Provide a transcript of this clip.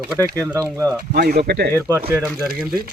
ఒకటే కేంద్రంగా ఇదొకటే ఏర్పాటు చేయడం జరిగింది.